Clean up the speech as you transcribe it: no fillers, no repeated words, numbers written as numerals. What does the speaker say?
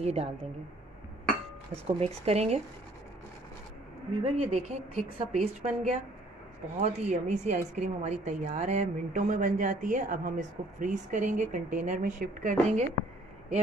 ये डाल देंगे, इसको मिक्स करेंगे। व्यूअर ये देखें, थिक सा पेस्ट बन गया। बहुत ही यमी सी आइसक्रीम हमारी तैयार है, मिनटों में बन जाती है। अब हम इसको फ्रीज़ करेंगे, कंटेनर में शिफ्ट कर देंगे।